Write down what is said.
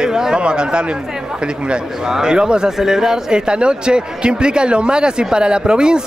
Vamos a cantarle un feliz cumpleaños. Y vamos a celebrar esta noche que implican los magazines para la provincia.